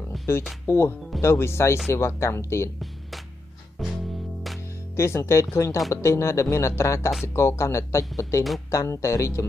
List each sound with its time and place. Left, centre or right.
0.7 s speech: left
3.8 s music: centre
4.9 s speech: left